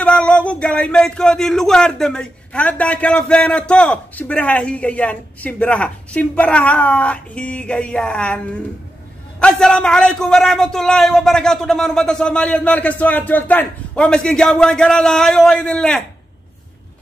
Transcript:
Baa loogu galay maydkoodii lagu hardamay. Haddaa kala feenato, shimbiraha hiigayaan, shimbiraha hiigayaan. Assalaamu calaykum waraxmatullaahi wabarakaatu. Dhammaan ummadda Soomaaliyeed meel kastoo aad joogtaan, waa maskiinka abwaan garadahay oo idin leh.